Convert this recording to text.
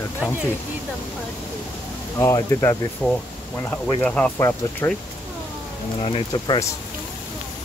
Comfy. Oh, I did that before when we got halfway up the tree, and then I need to press.